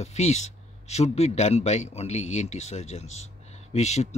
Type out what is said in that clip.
FEES should be done by only ENT surgeons. We should